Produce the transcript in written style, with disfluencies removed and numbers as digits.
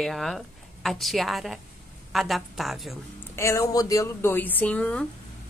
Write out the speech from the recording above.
A tiara adaptável. Ela é um modelo 2 em 1.